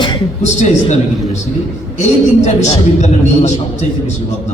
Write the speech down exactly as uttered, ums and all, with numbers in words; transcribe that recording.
Kushtia Islamic university, এই তিনটা বিশ্ববিদ্যালয় নিয়েই সবচাইতে বেশি বদনাম।